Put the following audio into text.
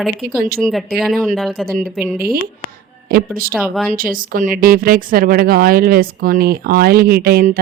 వడకి కొంచెం గట్టిగానే ఉండాలి కదండి పిండి. ఇప్పుడు స్టవ్ ఆన్ చేసుకొని డీప్ ఫ్రైకి సరిపడగా ఆయిల్ వేసుకొని, ఆయిల్ హీట్ అయిన